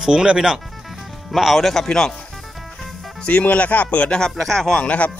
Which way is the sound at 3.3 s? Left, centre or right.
Left.